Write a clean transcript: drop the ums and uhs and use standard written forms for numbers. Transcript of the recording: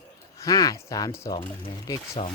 532เลข2